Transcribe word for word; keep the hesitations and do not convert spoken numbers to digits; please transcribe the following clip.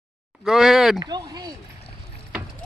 Go ahead. Don't hang.